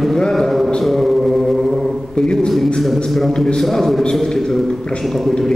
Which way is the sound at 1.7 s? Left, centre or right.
Centre.